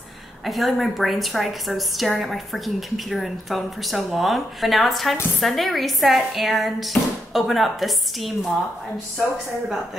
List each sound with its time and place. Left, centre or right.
0.5 s a woman's voice: centre